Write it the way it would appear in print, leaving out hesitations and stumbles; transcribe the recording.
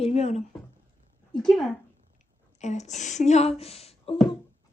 Bilmiyorum. İki mi? Evet. Ya. Oğlum.